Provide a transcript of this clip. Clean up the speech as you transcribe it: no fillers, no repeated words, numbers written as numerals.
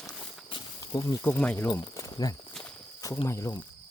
กกมีกกไม้ล้มนั่น กกไม้ล้ม